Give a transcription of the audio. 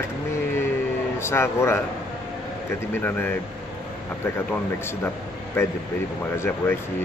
Δραχμή σαν αγορά, γιατί μείνανε από τα 165 περίπου μαγαζιά που έχει.